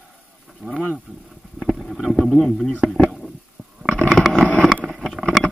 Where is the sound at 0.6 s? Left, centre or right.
Right.